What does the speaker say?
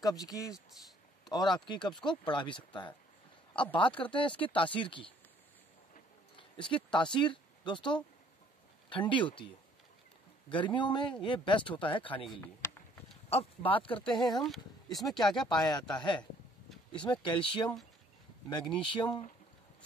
कब्ज की और आपकी कब्ज को बढ़ा भी सकता है। अब बात करते हैं इसकी तासीर की। इसकी तासीर दोस्तों ठंडी होती है, गर्मियों में ये बेस्ट होता है खाने के लिए। अब बात करते हैं हम इसमें क्या क्या पाया जाता है। इसमें कैल्शियम, मैग्नीशियम,